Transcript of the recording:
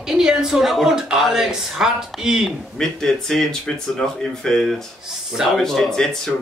In die Endzone und Alex hat ihn. Mit der Zehenspitze noch im Feld. Und damit steht es jetzt schon.